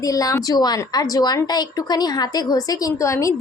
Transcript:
দিলাম জোয়ান। আর জোয়ানটা একটুখানি হাতে ঘষে কিন্তু আমি।